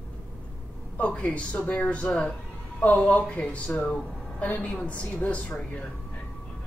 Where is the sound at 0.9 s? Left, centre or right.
Left.